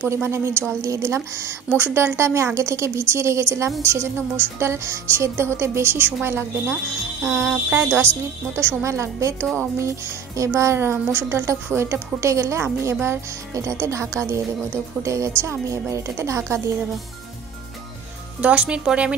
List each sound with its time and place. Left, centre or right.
0.1 s speech: right
18.4 s speech: centre